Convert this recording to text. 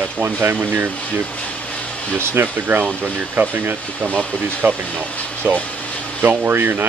That's one time when you sniff the grounds when you're cupping it to come up with these cupping notes. So don't worry, you're not.